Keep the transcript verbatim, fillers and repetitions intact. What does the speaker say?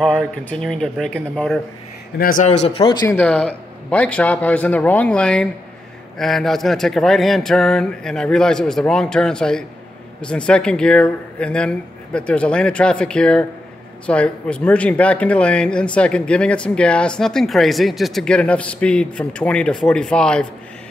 Hard, continuing to break in the motor. And as I was approaching the bike shop, I was in the wrong lane, and I was gonna take a right-hand turn, and I realized it was the wrong turn, so I was in second gear, and then, but there's a lane of traffic here, so I was merging back into lane in second, giving it some gas, nothing crazy, just to get enough speed from twenty to forty-five.